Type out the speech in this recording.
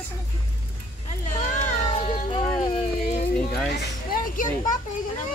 Hello. Hi, good morning. Hey guys. Very cute puppy.